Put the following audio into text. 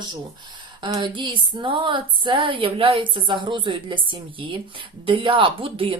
Дійсно, це є загрозою для сім'ї, для будинку.